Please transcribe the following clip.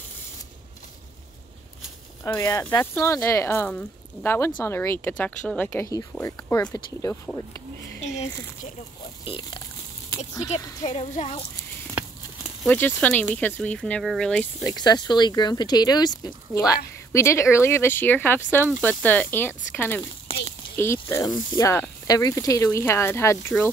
Oh yeah, that's not a, that one's not a rake. It's actually like a hay fork or a potato fork. It is a potato fork. Yeah. It's to get potatoes out. Which is funny because we've never really successfully grown potatoes. Yeah. We did earlier this year have some, but the ants kind of ate them. Yeah, every potato we had had drill